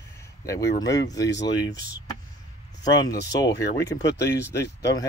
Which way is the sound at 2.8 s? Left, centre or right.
Centre.